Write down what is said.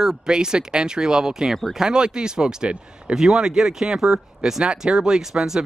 Basic entry-level camper, kind of like these folks did. If you want to get a camper that's not terribly expensive,